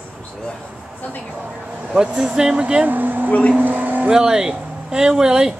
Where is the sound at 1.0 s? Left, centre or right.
Left.